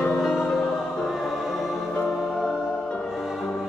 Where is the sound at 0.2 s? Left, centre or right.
Centre.